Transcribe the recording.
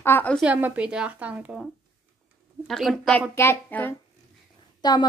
Aa, usi aamma Peter-artaarnikuuvoq. Aquttakkat. Taama.